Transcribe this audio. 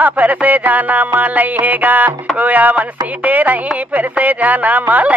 फिर से जाना मालई हेगा, कोया बंसी टेरई फिर से जाना मालई।